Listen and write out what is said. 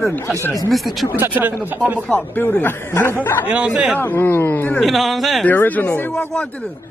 It's Mr. Trippity Trap in the Bumbleclot building. You know what I'm saying? You know what I'm saying? The original. See what I want, Dylan?